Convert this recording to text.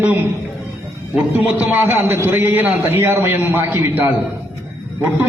ஒட்டுமொத்தமாக அந்த துறையையே நான் தனியார் மயமாக்கிவிட்டால், ஒட்டு